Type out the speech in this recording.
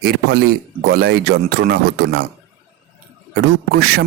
এর ফলে গলায় যন্ত্রণা হতো না। রূপ গোস্বামী।